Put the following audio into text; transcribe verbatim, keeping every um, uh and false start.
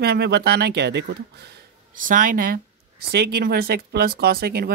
में हमें बताना क्या है, देखो तो साइन है sec inverse x plus cosec inverse।